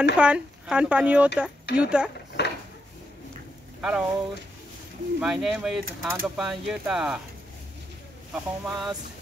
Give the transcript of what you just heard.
Handpan Yuta. Hello, my name is Handpan Yuta. Performance.